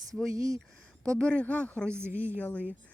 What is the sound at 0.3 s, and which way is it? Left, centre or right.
Speech, right.